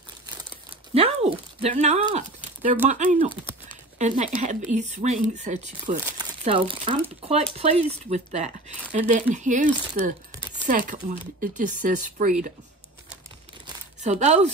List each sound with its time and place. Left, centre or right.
0.5 s a sound: centre
2.9 s speech: right
4.4 s speech: right
14.0 s speech: right